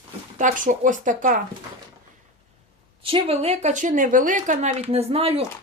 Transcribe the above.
Так що ось така. Чи велика, чи невелика, навіть не знаю.